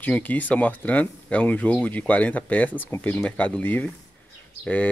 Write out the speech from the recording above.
Aqui só mostrando, é um jogo de 40 peças, comprei no Mercado Livre.